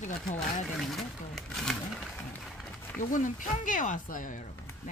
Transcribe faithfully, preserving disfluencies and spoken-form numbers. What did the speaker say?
더 와야 되는데 또. 네. 요거는 평계 왔어요, 여러분. 네.